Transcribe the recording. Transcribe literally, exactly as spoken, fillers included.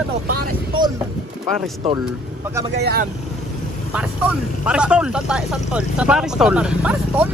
Ano, Parestol. Parestol. Pagka magayaan. Parestol. Parestol. Sa, sa, santol. Sa Parestol. Parestol.